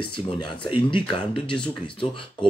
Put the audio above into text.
Testimonianza, indicando Gesù Cristo.